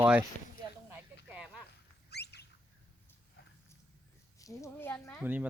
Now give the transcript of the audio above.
อย ทุเรียนตรงไหนแก่ๆมาก มีทุเรียนไหม วันนี้มา